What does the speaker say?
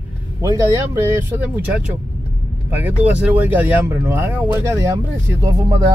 Huelga de hambre, eso es de muchacho. ¿Para qué tú vas a hacer huelga de hambre? No hagas huelga de hambre si de todas formas te